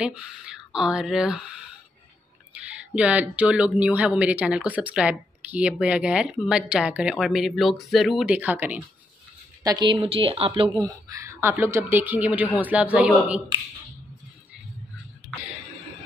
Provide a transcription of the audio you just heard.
और जो लोग न्यू हैं वो मेरे चैनल को सब्सक्राइब किए बगैर मत जाया करें और मेरे व्लॉग ज़रूर देखा करें, ताकि मुझे आप लोग जब देखेंगे मुझे हौसला अफजाई होगी।